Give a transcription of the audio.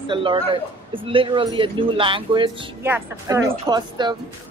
To learn it. It's literally a new language. Yes, of course. A new custom.